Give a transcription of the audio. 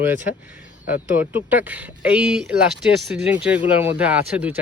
রয়েছে। তো টুকটাক এই last year seedling ট্রেগুলোর মধ্যে আছে দুই।